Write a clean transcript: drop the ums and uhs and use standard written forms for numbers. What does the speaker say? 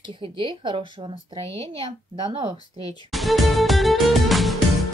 Идей, хорошего настроения. До новых встреч!